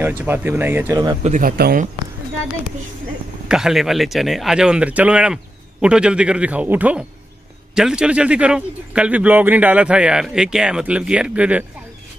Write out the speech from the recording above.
और चपाती बनाई है। चलो मैं आपको दिखाता हूँ काले वाले चने। आ जाओ अंदर, चलो मैडम उठो, जल्दी करो, दिखाओ, उठो जल्दी, चलो जल्दी करो। कल भी ब्लॉग नहीं डाला था यार, ये क्या है मतलब कि यार।